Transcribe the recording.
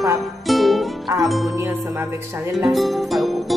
Kapab tou abone ansanm avèk chanèl la si toutfwa yo poko.